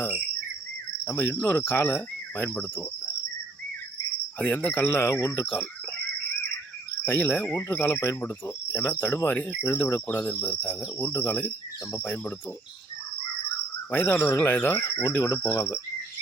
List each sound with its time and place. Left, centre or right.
1.0 s cricket: left
4.5 s cricket: left
7.0 s cricket: left
11.1 s cricket: left
13.9 s cricket: left
15.0 s cricket: left